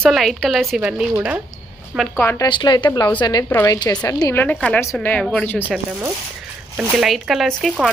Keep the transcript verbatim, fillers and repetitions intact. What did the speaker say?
So light colours ఇవన్నీ కూడా మనకి కాంట్రాస్ట్లో అయితే బ్లౌజ్ అనేది ప్రొవైడ్ చేశారు. దీనిలోనే కలర్స్ ఉన్నాయి, అవి కూడా చూసేద్దాము. మనకి లైట్ కలర్స్కి.